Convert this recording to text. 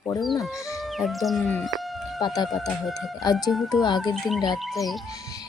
পরেও না একদম পাতা পাতা হয়ে থাকে। আর যেহেতু আগের দিন রাত্রে।